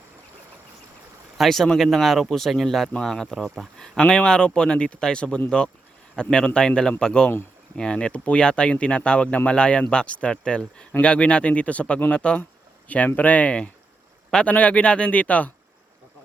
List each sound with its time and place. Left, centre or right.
1.4 s speech: centre